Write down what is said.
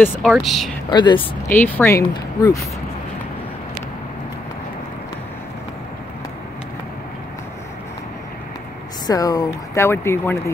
This arch or this A-frame roof. So that would be one of the